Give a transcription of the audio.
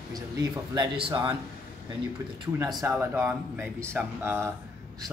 With a leaf of lettuce on. Then you put the tuna salad on, maybe some.